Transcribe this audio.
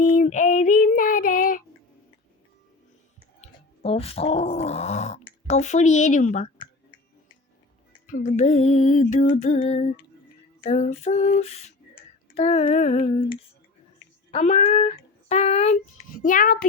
Evim nerede? Of, kafayı yerim bak. Dı dı dı. Dans, dans. Ama ben.